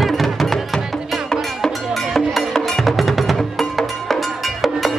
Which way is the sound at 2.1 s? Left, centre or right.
Centre.